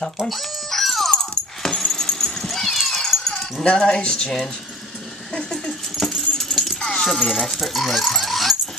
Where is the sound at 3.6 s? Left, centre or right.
Left.